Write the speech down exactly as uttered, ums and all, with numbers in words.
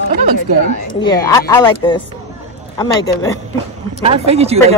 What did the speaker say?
Oh, that looks good. Yeah, I, I like this. I might get it. I figured you like.